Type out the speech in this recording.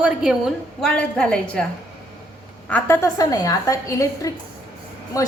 घेऊन वाळत घालायच्या. आता तसं नाही, आता इलेक्ट्रिक.